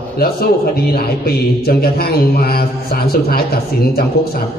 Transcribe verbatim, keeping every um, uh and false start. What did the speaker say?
แล้วสู้คดีหลายปีจนกระทั่งมาศาลสุดท้ายตัดสินจำคุกสาม